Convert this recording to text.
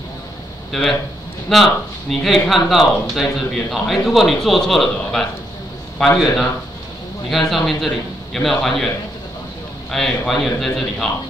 对不对？那你可以看到我们在这边哈，哎，如果你做错了怎么办？还原啊！你看上面这里有没有还原？哎，还原在这里哈。